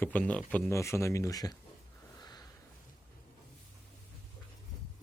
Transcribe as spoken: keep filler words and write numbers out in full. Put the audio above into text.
Podno- podnoszą na minusie.